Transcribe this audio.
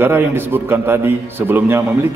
Negara yang disebutkan tadi sebelumnya memiliki